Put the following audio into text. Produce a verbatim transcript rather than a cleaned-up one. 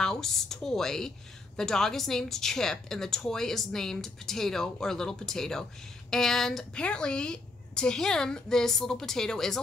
Mouse toy. The dog is named Chip, and the toy is named Potato or Little Potato. And apparently, to him, this little potato is a